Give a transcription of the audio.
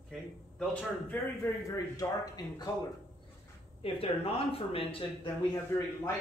Okay, they'll turn very, very, very dark in color. If they're non-fermented, then we have very light.